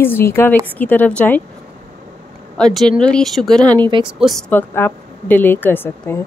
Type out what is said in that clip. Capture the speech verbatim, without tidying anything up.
Rica wax की तरफ जाएं और जनरल ये शुगर हनी वैक्स उस वक्त आप डिले कर सकते हैं।